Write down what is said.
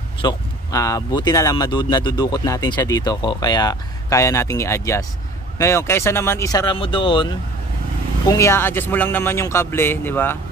So, buti na lang nadudukot natin siya dito ko, kaya kaya nating i-adjust. Ngayon, kaysa naman isara mo doon, kung i-adjust mo lang naman yung kable, di ba?